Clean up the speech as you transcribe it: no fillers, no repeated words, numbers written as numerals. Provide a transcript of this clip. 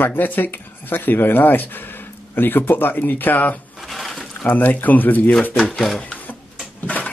Magnetic. It's actually very nice, and you could put that in your car, and then it comes with a USB cable.